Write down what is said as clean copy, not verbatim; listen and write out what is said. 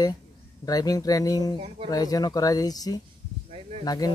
Driving training ଆୟୋଜନ କରାଯାଇଛି। ନାଗିନ।